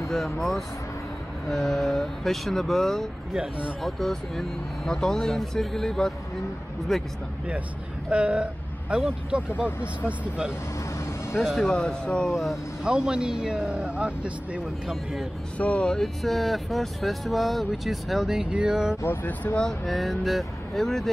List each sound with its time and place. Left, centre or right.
0.1 s speech: centre
8.1 s speech: centre
11.3 s speech: centre
12.8 s speech: centre
15.5 s speech: left
15.8 s speech: centre
19.0 s speech: left
19.6 s speech: centre